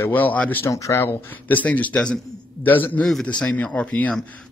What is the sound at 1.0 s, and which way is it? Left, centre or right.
Speech, left.